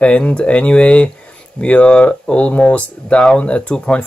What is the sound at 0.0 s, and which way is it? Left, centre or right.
Speech, left.